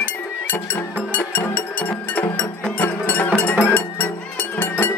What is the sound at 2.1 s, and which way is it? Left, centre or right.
Music, left.